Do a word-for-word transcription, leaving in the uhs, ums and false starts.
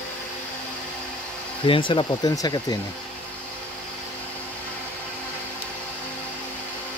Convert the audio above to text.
Fíjense la potencia que tiene.